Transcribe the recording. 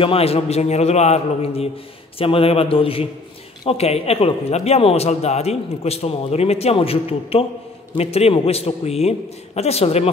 Mai, se no bisogna rotolarlo, quindi stiamo da capo a 12. Ok, eccolo qui, l'abbiamo saldati in questo modo, rimettiamo giù tutto, metteremo questo qui. Adesso andremo a